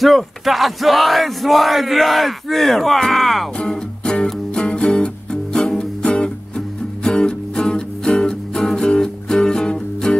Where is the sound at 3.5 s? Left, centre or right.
Centre.